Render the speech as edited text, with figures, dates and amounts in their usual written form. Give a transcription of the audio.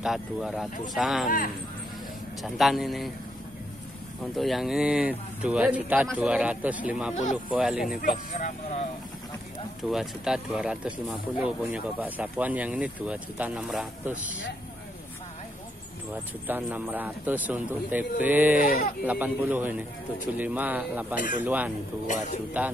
200-an jantan ini. Untuk yang ini 2.250.000 poel ini bos. 2.250.000 punya Bapak Sapuan. Yang ini 2.600.000. 2.600.000 untuk TB 80 ini, 75 80-an, 2.